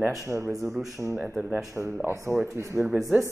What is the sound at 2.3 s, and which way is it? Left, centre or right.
Speech, right.